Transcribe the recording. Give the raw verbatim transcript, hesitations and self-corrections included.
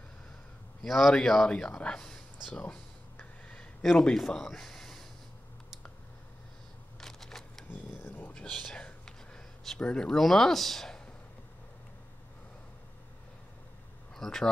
Yada, yada, yada. So it'll be fine. And we'll just spread it real nice. Or try.